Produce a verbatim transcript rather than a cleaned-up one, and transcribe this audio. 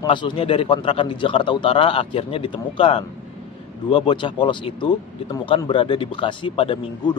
Pengasuhnya dari kontrakan di Jakarta Utara akhirnya ditemukan. Dua bocah polos itu ditemukan berada di Bekasi pada Minggu.